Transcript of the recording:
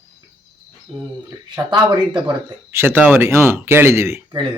ಶತಾವರಿ ಅಂತ ಬರುತ್ತೆ. ಶತಾವರಿ, ಹ್ಞೂ, ಕೇಳಿದ್ದೀವಿ. ಕೇಳಿದ್ರೆ.